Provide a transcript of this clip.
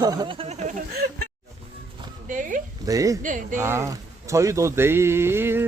내일? 내일? 네, 내일. 아, 저희도 내일.